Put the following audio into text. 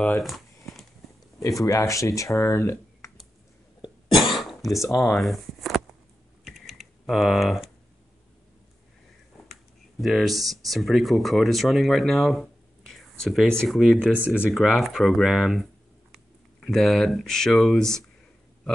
But if we actually turn this on, there's some pretty cool code that's running right now. So basically, this is a graph program that shows